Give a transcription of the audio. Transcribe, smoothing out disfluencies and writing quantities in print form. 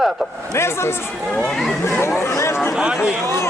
Незалежність.